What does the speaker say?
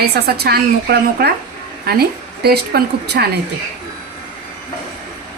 Rice असा छान मोकळा मोकळा आणि टेस्ट पण खूप छान येते.